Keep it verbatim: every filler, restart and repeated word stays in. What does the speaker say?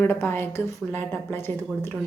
ഇവിടെ പായക്ക് ഫുള്ളായിട്ട് അപ്ലൈ ചെയ്ത് കൊടുത്തിട്ടുണ്ട്.